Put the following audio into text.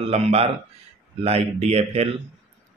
Lumbar like DFL.